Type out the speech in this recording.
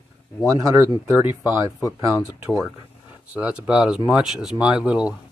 135 foot-pounds of torque. So that's about as much as my little